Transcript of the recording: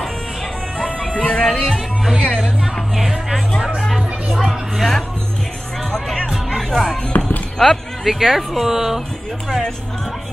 Are you ready? Okay. Yeah? Okay, you try. Up, be careful. You first.